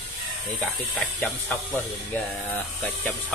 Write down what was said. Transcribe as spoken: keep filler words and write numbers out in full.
Thì các cái cách chăm sóc và hướng cách chăm sóc.